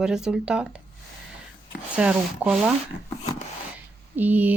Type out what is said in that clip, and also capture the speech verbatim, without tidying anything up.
Результат. Це рукола. І